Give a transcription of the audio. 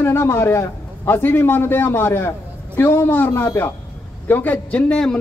نے نا ماریا، اسیں وی مندے آ ماریا۔ کیوں مارنا پیا؟ کیونکہ جنے۔